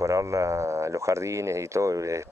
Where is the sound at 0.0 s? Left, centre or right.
Right.